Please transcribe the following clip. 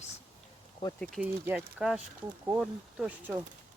Котики їдять кашку, корм, то що.